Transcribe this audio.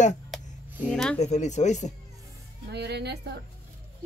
Y Mira. Esté feliz, ¿oíste? No lloré, Néstor.